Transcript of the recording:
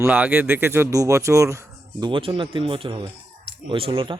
তোমরা আগে দেখেছো 2 বছর, 2 বছর না 3 বছর হবে ওই 16টা।